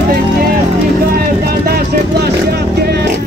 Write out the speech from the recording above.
Не стихают на нашей площадке.